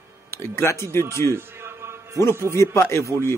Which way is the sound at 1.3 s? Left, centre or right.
Right.